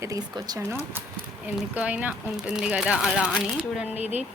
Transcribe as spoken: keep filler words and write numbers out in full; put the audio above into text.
తీసుకొచ్చాను, ఎందుకైనా ఉంటుంది కదా అలా అని. చూడండి, ఇది.